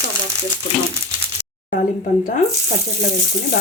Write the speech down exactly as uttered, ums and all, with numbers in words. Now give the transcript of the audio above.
Stove off చేసుకుందాం. తాలింపు అంతా పచ్చట్లో వేసుకుని.